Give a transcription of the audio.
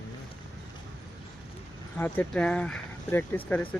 હાથે પ્રેક્ટિસ કરીશું.